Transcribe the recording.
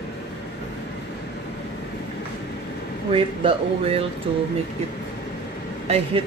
Wait the oil to make it. I heat.